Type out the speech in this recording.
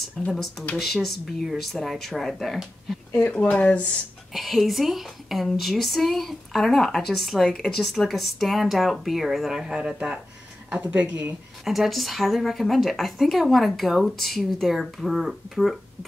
One of the most delicious beers that I tried there. It was hazy and juicy. I don't know. I just like, it's just like a standout beer that I had at the Big E, and I just highly recommend it. I think I want to go to their